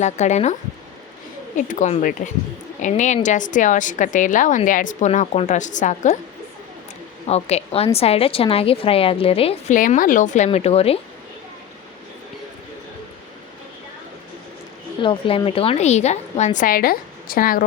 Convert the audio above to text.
ಎಲ್ಲ ಕಡೆನೂ ಇಟ್ಕೊಂಬಿಡ್ರಿ. ಎಣ್ಣೆ ಏನು ಜಾಸ್ತಿ ಅವಶ್ಯಕತೆ ಇಲ್ಲ, 1-2 ಸ್ಪೂನ್ ಹಾಕ್ಕೊಂಡ್ರೆ ಅಷ್ಟು ಸಾಕು. ಓಕೆ, ಒಂದು ಸೈಡ್ ಚೆನ್ನಾಗಿ ಫ್ರೈ ಆಗಲಿ ರೀ. Flame low flame ಇಟ್ಕೋರಿ. Low flame ಇಟ್ಕೊಂಡು ಈಗ ಒಂದು ಸೈಡ್ ಚೆನ್ನಾಗಿ.